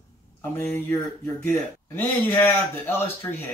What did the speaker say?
I mean, you're good. And then you have the LS3 head.